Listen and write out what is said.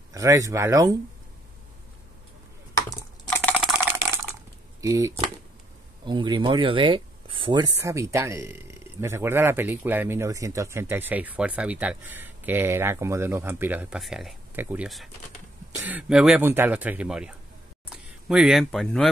Resbalón. Y un grimorio de Fuerza Vital. Me recuerda a la película de 1986, Fuerza Vital, que era como de unos vampiros espaciales. Qué curiosa. Me voy a apuntar los tres grimorios. Muy bien, pues nuevo.